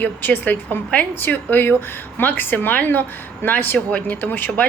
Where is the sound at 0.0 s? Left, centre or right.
Left.